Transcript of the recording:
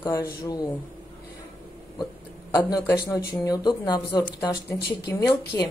Покажу. Вот одной, конечно, очень неудобно обзор, потому что чеки мелкие.